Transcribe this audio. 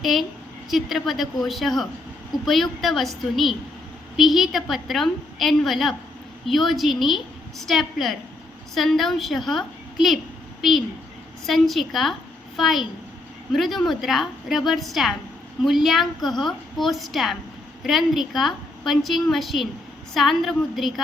10. चित्रपदकोशः। उपयुक्तवस्तूनि: पिहितपत्रम् envelope, योजिनी स्टेप्लर्, सन्दंशः clip PIN, सञ्चिका file, मृदुमुद्रा rubber stamp, मूल्याङ्कः post stamp, रन्ध्रिका पञ्चिङ्ग् machine, सान्द्रमुद्रिका।